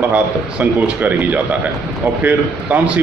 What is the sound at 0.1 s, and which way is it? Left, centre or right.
A man's voice, centre.